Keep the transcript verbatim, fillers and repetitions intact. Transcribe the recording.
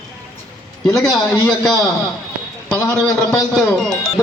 ఇలాగా ఈ యొక్క పదహారు వేల రూపాయలతో.